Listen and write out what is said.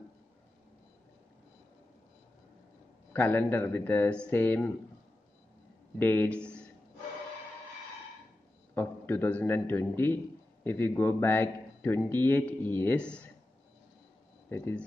Calendar with the same dates of 2020. If you go back 28 years, that is.